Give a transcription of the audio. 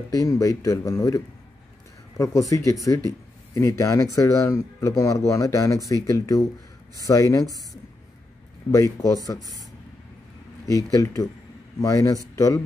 13/12 എന്ന് വരും. അപ്പോൾ കൊസീക് എക്സ് കിട്ടി. ഇനി ടാൻ എക്സ് എഴുതാൻ എളുപ്പമാർഗ്ഗമാണ്. Tan x equal to sine x by cos x equal to -12.